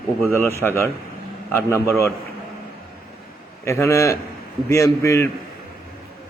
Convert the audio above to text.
উপজেলার সাগার ৮ নম্বর ওয়ার্ড। এখানে বিএনপির।